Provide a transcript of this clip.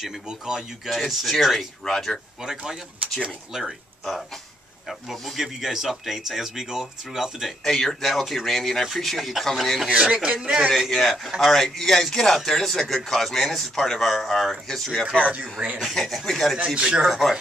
Jimmy, we'll call you guys. It's Jerry, Roger. What'd I call you? Jimmy. Larry. We'll give you guys updates as we go throughout the day. Hey, you're that okay, Randy, and I appreciate you coming in here Chicken neck. Today. Yeah. All right, you guys get out there. This is a good cause, man. This is part of our history up here. Called you Randy. We got to keep it going.